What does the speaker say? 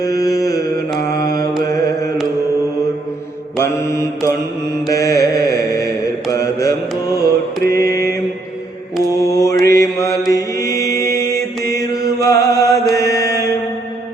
திருநாவலூர் வன்தொண்டர் பதம் போற்றி. ஊழிமலி திருவாத.